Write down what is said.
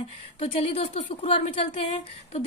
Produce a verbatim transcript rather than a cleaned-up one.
तो चलिए दोस्तों शुक्रवार में चलते हैं। तो।